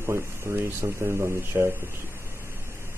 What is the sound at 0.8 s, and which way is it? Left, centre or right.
Speech, right.